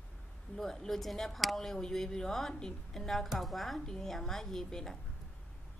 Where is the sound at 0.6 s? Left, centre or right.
Centre.